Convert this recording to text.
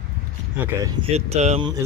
Okay, it is.